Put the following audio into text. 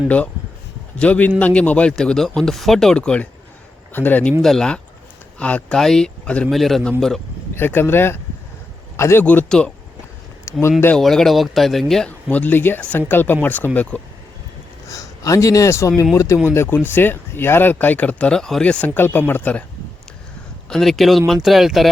ಜೋಬಿಂದ ಹಂಗೆ ಮೊಬೈಲ್ ತೆಗೆದು ಒಂದು ಫೋಟೋ ಹೊಡ್ಕೊಳ್ಳಿ. ಅಂದರೆ ನಿಮ್ಮದಲ್ಲ, ಆ ಕಾಯಿ ಅದ್ರ ಮೇಲಿರೋ ನಂಬರು. ಯಾಕಂದರೆ ಅದೇ ಗುರುತು. ಮುಂದೆ ಒಳಗಡೆ ಹೋಗ್ತಾ ಇದ್ದಂಗೆ ಮೊದಲಿಗೆ ಸಂಕಲ್ಪ ಮಾಡಿಸ್ಕೊಬೇಕು. ಆಂಜನೇಯ ಸ್ವಾಮಿ ಮೂರ್ತಿ ಮುಂದೆ ಕುಣಿಸಿ ಯಾರ್ಯಾರು ಕಾಯಿ ಕಟ್ತಾರೋ ಅವ್ರಿಗೆ ಸಂಕಲ್ಪ ಮಾಡ್ತಾರೆ. ಅಂದರೆ ಕೆಲವೊಂದು ಮಂತ್ರ ಹೇಳ್ತಾರೆ.